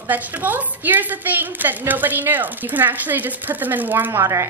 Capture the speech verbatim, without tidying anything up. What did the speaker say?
Vegetables. Here's the thing that nobody knew. You can actually just put them in warm water.